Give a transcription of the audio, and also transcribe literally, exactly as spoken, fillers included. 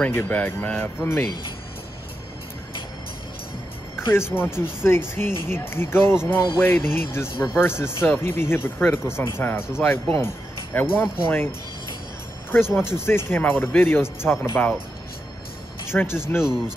Bring it back, man. For me, Chris one two six, he he he goes one way, then he just reverses himself. He be hypocritical sometimes. It's like, boom. At one point, Chris one two six came out with a video talking about Trenches News.